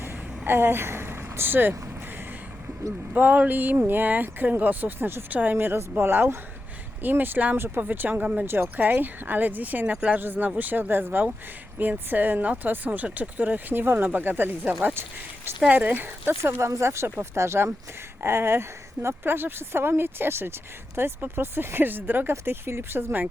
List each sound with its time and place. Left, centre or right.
0.0 s vehicle: right
3.1 s a woman's voice: right
8.4 s a woman's voice: right
15.7 s a woman's voice: right
16.3 s a woman's voice: right